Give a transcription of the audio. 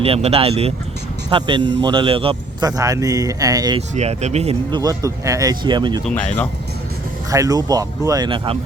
เนียมก็ได้หรือ ถ้าเป็นโมโนเรลก็สถานีแอร์เอเชียแต่ไม่เห็นรู้ว่าตึกแอร์เอเชียมันอยู่ตรงไหนเนาะ ใครรู้บอกด้วยนะครับ